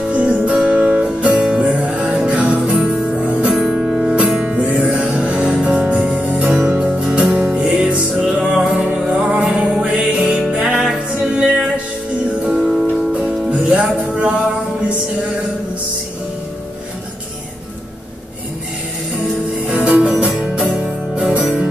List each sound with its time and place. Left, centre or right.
0.1 s music: right
3.6 s music: centre
4.6 s music: right
19.7 s music: centre